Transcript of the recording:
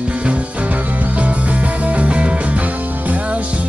Now she